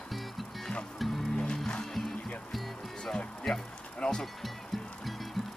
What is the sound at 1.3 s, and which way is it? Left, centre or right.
Music, centre.